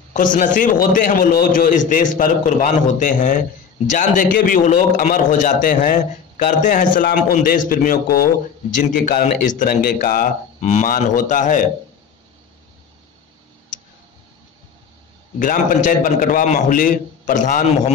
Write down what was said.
खुशनसीब होते हैं वो लोग जो इस देश पर कुर्बान होते हैं, जान देके भी वो लोग अमर हो जाते हैं। करते हैं सलाम उन देश प्रेमियों को जिनके कारण इस तिरंगे का मान होता है। ग्राम पंचायत बनकटवा माहुली प्रधान।